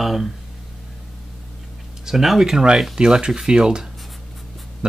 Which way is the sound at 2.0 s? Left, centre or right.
Centre.